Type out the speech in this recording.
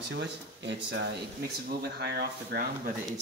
To it. It makes it a little bit higher off the ground, but it's